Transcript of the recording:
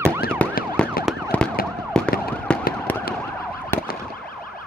(no speech)